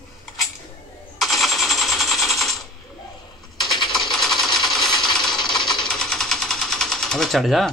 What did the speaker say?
अबे चढ़ जा।